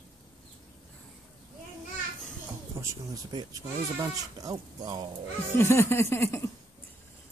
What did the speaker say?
Oh, she's gonna lose a bit. She's gonna lose a bunch. Oh, oh.